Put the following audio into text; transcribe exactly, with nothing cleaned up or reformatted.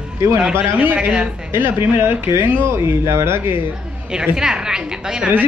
Y bueno, para mí es, es la primera vez que vengo y la verdad que... Y recién arranca, todavía no recién.